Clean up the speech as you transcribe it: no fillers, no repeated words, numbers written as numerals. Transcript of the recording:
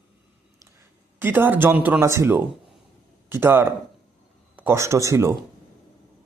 কি তার যন্ত্রণা ছিল, কি তার কষ্ট ছিল।